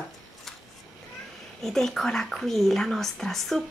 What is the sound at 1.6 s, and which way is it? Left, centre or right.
Speech, centre.